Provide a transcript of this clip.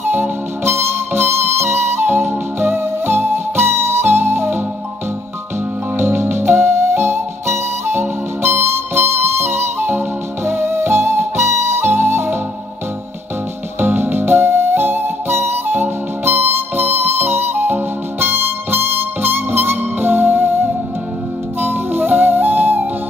(no speech)